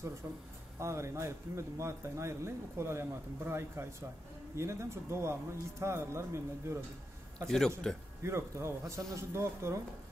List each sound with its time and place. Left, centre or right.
0.7 s speech: right
7.4 s a man's voice: centre
8.2 s speech: right